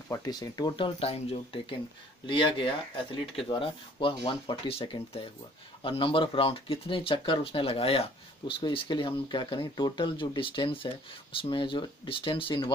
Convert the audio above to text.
40 second. Total time जो taken लिया गया एथलीट के द्वारा वह 140 सेकेंड तय हुआ। और number of round, कितने चक्कर उसने लगाया, तो उसको इसके लिए हम क्या करेंगे, टोटल जो डिस्टेंस है उसमें जो डिस्टेंस इन।